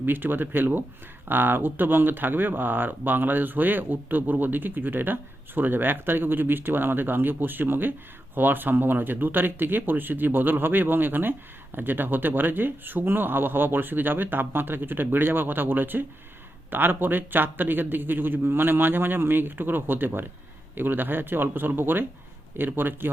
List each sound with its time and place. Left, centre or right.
0.0 s speech: right